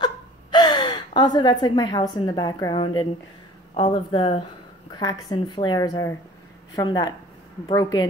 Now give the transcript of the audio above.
Also, that's like my house in the background, and all of the cracks and flares are from that broken